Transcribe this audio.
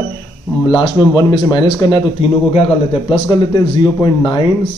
Last में 1 में से माइनस करना है तो तीनों को क्या कर लेते हैं, प्लस कर लेते हैं। 0.9।